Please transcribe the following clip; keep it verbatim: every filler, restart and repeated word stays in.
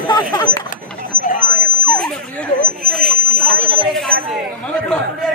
மலக்கூடாது.